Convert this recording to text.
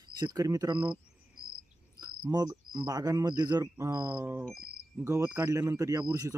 शेतकरी मित्रांनो, मग बागांमध्ये जर गवत काढल्यानंतर या बुरशीचा